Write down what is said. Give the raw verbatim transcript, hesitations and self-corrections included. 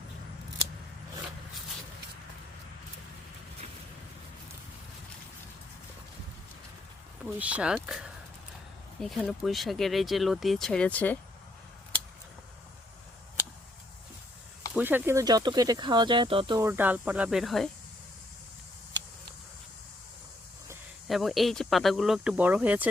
পুঁই শাক, এখানে পুঁই শাকের এই যে লতি ছেড়েছে। পুঁই শাক কিন্তু যত কেটে খাওয়া যায় তত ওর ডালপালা বের হয়। এবং এই যে পাতাগুলো একটু বড় হয়েছে।